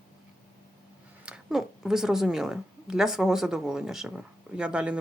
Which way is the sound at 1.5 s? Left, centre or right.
Centre.